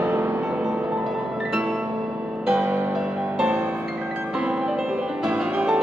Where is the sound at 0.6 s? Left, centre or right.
Centre.